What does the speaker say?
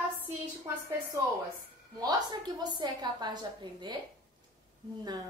Paciente com as pessoas mostra que você é capaz de aprender? Não.